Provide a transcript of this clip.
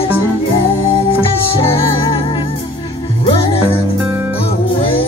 Running away.